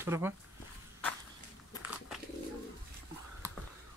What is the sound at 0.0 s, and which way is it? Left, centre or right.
Speech, centre.